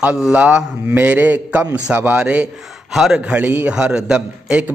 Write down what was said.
अल्लाह मेरे कम सवारे हर घड़ी हर दम। एक।